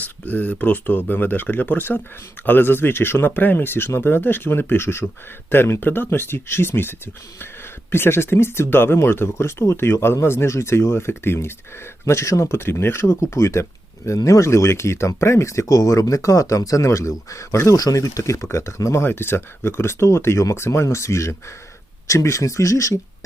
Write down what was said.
Просто БМВДшка для поросят, але зазвичай, що на преміксі, що на БМВДшки, вони пишуть, що термін придатності 6 місяців. Після 6 місяців, да, ви можете використовувати його, але в нас знижується його ефективність. Значить, що нам потрібно? Якщо ви купуєте, неважливо, який там премікс, якого виробника, там, це неважливо. Важливо, що вони йдуть в таких пакетах. Намагайтеся використовувати його максимально свіжим. Чим більш він свіжіший,